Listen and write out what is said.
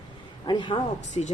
आणि हा ऑक्सिजन.